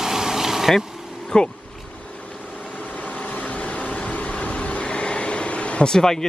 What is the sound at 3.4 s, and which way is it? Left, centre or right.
Vehicle, left.